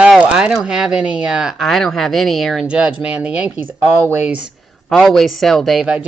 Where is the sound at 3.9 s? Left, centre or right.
Right.